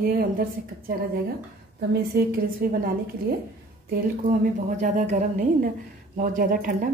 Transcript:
ये अंदर से कच्चा रह जाएगा। तो हमें इसे क्रिस्पी बनाने के लिए तेल को हमें बहुत ज़्यादा गर्म नहीं, ना बहुत ज़्यादा ठंडा।